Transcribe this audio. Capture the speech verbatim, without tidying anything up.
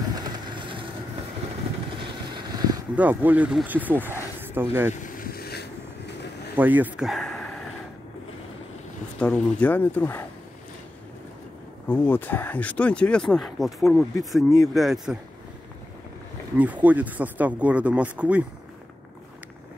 Да, более двух часов составляет поездка по второму диаметру. Вот. И что интересно, платформа Битца не является, не входит в состав города Москвы.